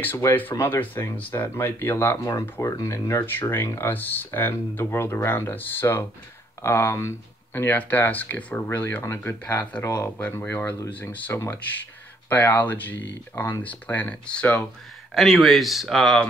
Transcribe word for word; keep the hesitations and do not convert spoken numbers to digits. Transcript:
Away from other things that might be a lot more important in nurturing us and the world around us. So, um, and you have to ask if we're really on a good path at all when we are losing so much biology on this planet. So anyways, um,